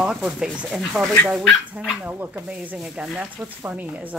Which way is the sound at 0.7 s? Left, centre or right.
Centre.